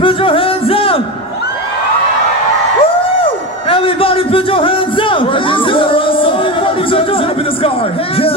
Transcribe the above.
Put your hands up! Woo! Everybody put your hands up! Everybody put your hands up in the sky.